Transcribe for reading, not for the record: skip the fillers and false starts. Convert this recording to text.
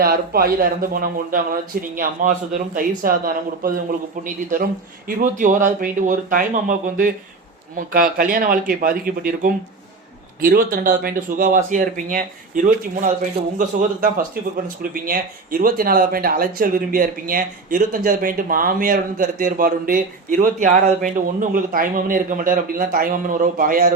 அற்ப ஆயுள் இறந்து போனவங்க உண்டு. அவங்கள வச்சு நீங்கள் அமாவாசை தரும் தயிர் சாதானம் கொடுப்பது உங்களுக்கு புண்ணியத்தை தரும். 21வது பாயிண்ட், ஒரு தாய் மாமாவுக்கு வந்து கல்யாண வாழ்க்கை பாதிக்கப்பட்டிருக்கும். 22வது பாயிண்ட், சுகவாசியாக இருப்பீங்க. 23வது பாயிண்ட், உங்கள் சுகத்துக்கு தான் ஃபஸ்ட்டு ப்ரிஃபரன்ஸ் கொடுப்பீங்க. 24வது பாயிண்ட், அலைச்சல் விரும்பியா இருப்பீங்க. 25வது பாயிண்ட், மாமியாருடன் கருத்து வேறுபாடு உண்டு. 26வது பாயிண்ட், ஒன்று உங்களுக்கு தாய்மாமனே இருக்க மாட்டார் அப்படின்னா தாய்மாமன் உறவு பகையார்.